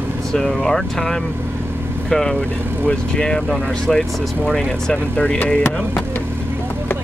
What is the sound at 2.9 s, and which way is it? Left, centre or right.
Speech, left.